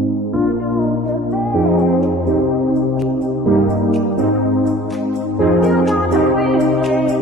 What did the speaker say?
(no speech)